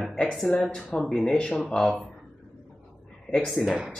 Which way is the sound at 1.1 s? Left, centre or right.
Centre.